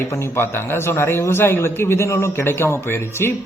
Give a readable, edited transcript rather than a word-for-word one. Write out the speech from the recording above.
பண்ணி பார்த்தாங்க. ஸோ நிறைய விவசாயிகளுக்கு விதை நெல்லும் கிடைக்காம போயிருச்சு.